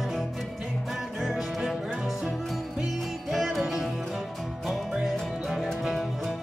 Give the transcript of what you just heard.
Need to take my nourishment or I'll soon be dead and eat cornbread and black eyed peas.